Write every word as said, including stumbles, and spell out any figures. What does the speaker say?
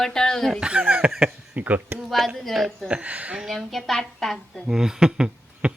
घोटाळो करीत. तू बाजूक राहतो आणि नेमक्या ताट टाकत.